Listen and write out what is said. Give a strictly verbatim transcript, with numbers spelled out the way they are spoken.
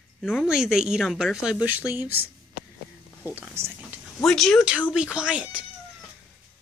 Normally they eat on butterfly bush leaves. Hold on a second. Would you two be quiet?